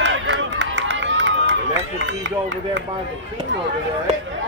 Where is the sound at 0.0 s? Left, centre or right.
Right.